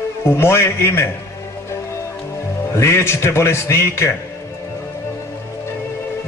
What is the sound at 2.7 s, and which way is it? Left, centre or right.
A man's voice, left.